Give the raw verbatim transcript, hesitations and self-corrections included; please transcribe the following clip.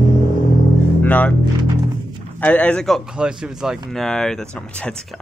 No. As it got closer, it was like, no, that's not my dad's car.